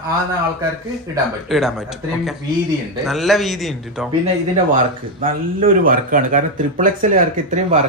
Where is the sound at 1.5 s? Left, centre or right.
Centre.